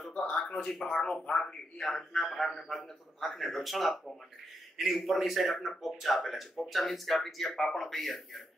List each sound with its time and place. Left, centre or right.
0.4 s speech: centre